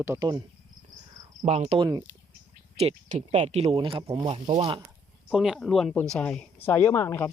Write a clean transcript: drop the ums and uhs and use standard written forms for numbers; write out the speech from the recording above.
ต่อต้น บางต้น 7-8 กิโลนะครับ ผมหว่านเพราะว่าพวกเนี้ยล้วนปนทรายทรายเยอะมากนะครับ